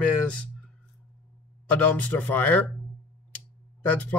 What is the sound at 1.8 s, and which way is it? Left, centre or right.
Speech, left.